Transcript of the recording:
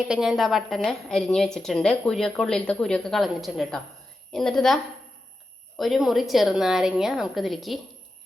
ഞാൻ എന്താ വട്ടനെ അരിഞ്ഞ് വെച്ചിട്ടുണ്ട്. കുരുവൊക്കെ ഉള്ളിലത്തെ കുരുവൊക്കെ കളഞ്ഞിട്ടുണ്ട് കേട്ടോ. എന്നിട്ടിതാ ഒരു മുറി ചെറുനാരങ്ങ നമുക്കിതിലേക്ക്